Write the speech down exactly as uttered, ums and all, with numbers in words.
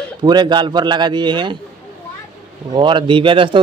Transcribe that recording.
पूरे गाल पर लगा दिए हैं। और दिव्या दोस्तों।